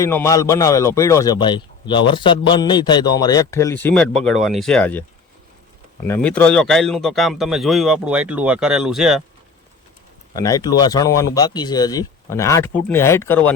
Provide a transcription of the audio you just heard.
નો માલ બનાવેલો પડ્યો છે ભાઈ. જો આ વરસાદ બંધ નહીં થાય તો અમારે એક ઠેલી સિમેન્ટ બગડવાની છે આજે. અને મિત્રો, જો કાલનું તો કામ તમે જોયું, આપણું આટલું આ કરેલું છે અને આટલું આ સણવાનું બાકી છે હજી, અને 8 ફૂટની હાઈટ કરવાની.